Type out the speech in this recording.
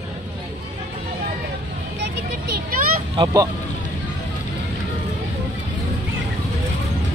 Pwede ko dito? Opo.